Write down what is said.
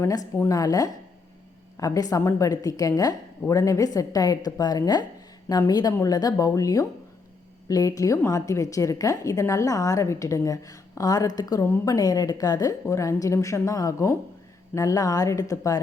ஸ்பூனால் அப்படியே சமன்படுத்திக்கங்க. உடனே செட் ஆகிடுத்து பாருங்கள். நான் மீதம் உள்ளதை பவுல்லையும் பிளேட்லேயும் மாற்றி வச்சுருக்கேன். இதை நல்லா ஆற விட்டுடுங்க. ஆறத்துக்கு ரொம்ப நேரம் எடுக்காது, ஒரு 5 நிமிஷம்தான் ஆகும். நல்லா ஆறெடுத்து பாருங்கள்.